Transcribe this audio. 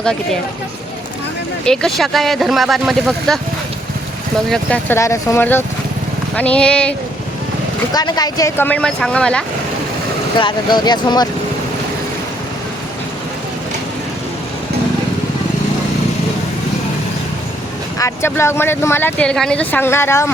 बघा किती आहे. एकच शाखा आहे धर्माबादमध्ये फक्त, बघू शकता. चला आता समोर जाऊ आणि हे दुकान कायचे आहे कमेंटमध्ये सांगा मला. तर आता जाऊ द्या समोर. आजच्या ब्लॉगमध्ये तुम्हाला तेलघाणीचं सांगणार आहोत.